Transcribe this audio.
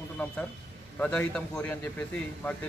ఉంటున్నాం సార్, ప్రజాహితం కోరి అని చెప్పేసి మాకు.